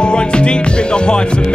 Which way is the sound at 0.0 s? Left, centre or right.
Left.